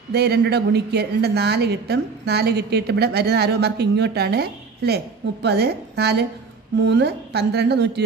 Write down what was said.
ഇതേ രണ്ടൂടെ ഗുണിക്കുക, 2 4 കിട്ടും. 4 കിട്ടിയിട്ട് ഇവിടെ വരുന്ന ആരോ മാർക്ക് ഇങ്ങോട്ടാണ് അല്ലേ? 30, 4 3 12 120.